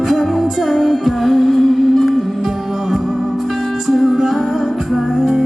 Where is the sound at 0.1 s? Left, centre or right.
Centre.